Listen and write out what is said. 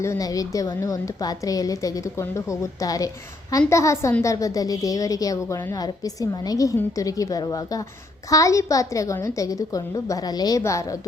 ನೈವೇದ್ಯವನ್ನು ಒಂದು ಪಾತ್ರೆಯಲ್ಲಿ ತೆಗೆದುಕೊಂಡು ಹೋಗುತ್ತಾರೆ. ಅಂತಹ ಸಂದರ್ಭದಲ್ಲಿ ದೇವರಿಗೆ ಅವುಗಳನ್ನು ಅರ್ಪಿಸಿ ಮನೆಗೆ ಹಿಂತಿರುಗಿ ಬರುವಾಗ ಖಾಲಿ ಪಾತ್ರೆಗಳನ್ನು ತೆಗೆದುಕೊಂಡು ಬರಲೇಬಾರದು.